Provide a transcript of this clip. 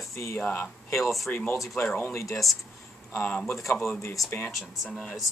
The Halo 3 multiplayer only disc with a couple of the expansions, and it's